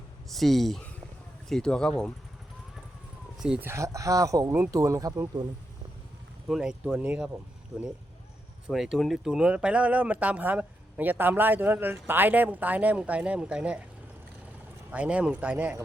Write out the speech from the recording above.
สี่ตัวครับผม สี่ห้าหกนู่นตัวนึงครับนู่นตัวนึง นู่นไอตัวนี้ครับผมตัวนี้ ส่วนไอตัวนู้นไปแล้วแล้วมันตามหามันจะตามไล่ตัวนั้นตายแน่มึงตายแน่มึงตายแน่มึงตายแน่ ตายแน่มึงตายแน่ครับ